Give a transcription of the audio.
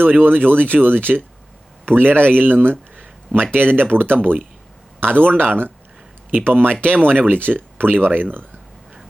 വരുമോ എന്ന് ചോദിച്ച് ചോദിച്ച് പുള്ളിയുടെ കയ്യിൽ നിന്ന് മറ്റേതിന്റെ പുടുത്തം പോയി. അതുകൊണ്ടാണ് ഇപ്പം മറ്റേ മോനെ വിളിച്ച് പുള്ളി പറയുന്നത്.